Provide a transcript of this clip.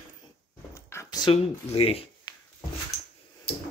Absolutely.